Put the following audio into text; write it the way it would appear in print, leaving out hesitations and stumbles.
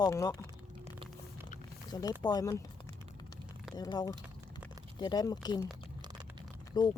องเนาะ ก็เลยปล่อยมัน แต่เราจะได้มากินลูก